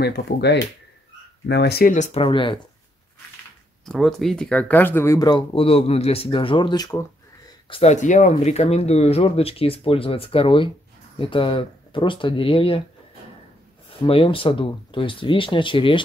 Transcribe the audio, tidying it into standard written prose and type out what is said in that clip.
Мои попугаи новоселье справляют. Вот видите, как каждый выбрал удобную для себя жердочку. Кстати, я вам рекомендую жердочки использовать с корой. Это просто деревья в моем саду. То есть вишня, черешня.